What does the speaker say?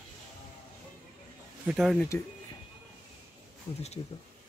Fraternity প্রতিষ্ঠিত।